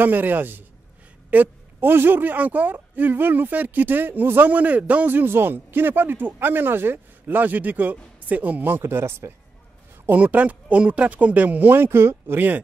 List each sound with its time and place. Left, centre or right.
0.0 s a woman's voice: right
10.0 s a woman's voice: right